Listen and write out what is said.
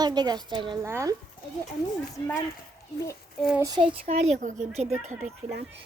Da gösterelim. Ece, emin misin? Ben bir şey çıkar diye korkuyorum. Kedi, köpek falan.